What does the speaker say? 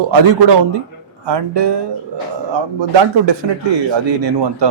అది కూడా ఉంది. అండ్ దాంట్లో డెఫినెట్లీ అది నేను అంత.